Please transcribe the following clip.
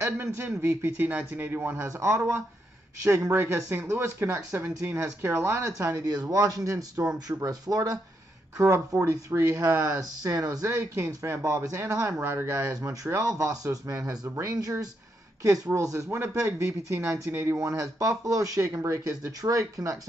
Edmonton. VPT 1981 has Ottawa. Shake and Break has St. Louis. Canuck 17 has Carolina. Tiny D has Washington. Stormtrooper has Florida. Corrupt 43 has San Jose. Canes Fan Bob is Anaheim. Rider Guy has Montreal. Vassos Man has the Rangers. Kiss Rules has Winnipeg. VPT 1981 has Buffalo. Shake and Break has Detroit. Canuck